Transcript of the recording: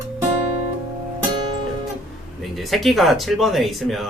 이렇게. 근데 이제 새끼가 7번에 있으면.